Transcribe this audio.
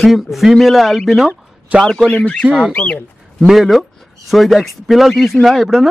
Female albino charcoal ఏమిచ్చి మేలు. So ఇది పిల్లలు తీసిందా ఎప్పుడైనా?